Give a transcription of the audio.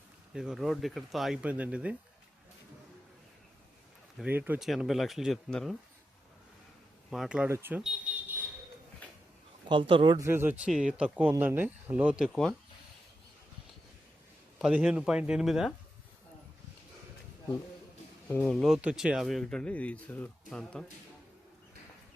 ఇది రోడ్డు ఇక్కడితో ఆగిపోయిందండి. ఇది రేటు వచ్చి 80 లక్షలు చెప్తున్నారు, మాట్లాడొచ్చు. కొలత రోడ్ ఫేస్ వచ్చి తక్కువ ఉందండి, లోతు ఎక్కువ. 15.8, లోతు వచ్చి 51 అండి. ఇది ప్రాంతం.